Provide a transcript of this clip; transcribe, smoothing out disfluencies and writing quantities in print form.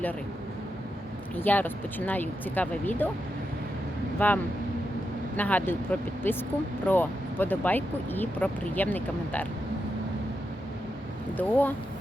Я розпочинаю цікаве відео. Вам нагадую про підписку, про вподобайку і про приємний коментар. До